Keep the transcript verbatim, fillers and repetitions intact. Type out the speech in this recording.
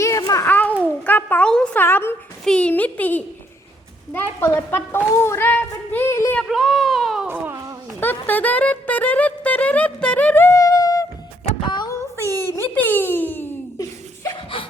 มาเอากระเป๋าสามสี่มิติ ได้เปิดประตูได้เป็นที่เรียบร้อยตึ๊ดตึ๊ดตึ๊ดตึ๊ดตึ๊ดตึ๊ดตึ๊ดตึ๊ดกระเป๋าสี่มิติ